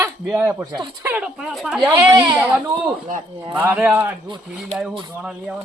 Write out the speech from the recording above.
બે આયા પછી. હેડો ભયા. એમ નહીં જવાનું. મારે આ જો થેલી લાવ્યો હું, દોણા લઈ આવવાના.